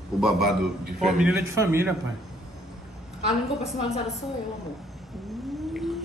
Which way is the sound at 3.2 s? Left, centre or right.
Centre.